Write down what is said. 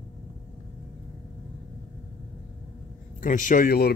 I'm going to show you a little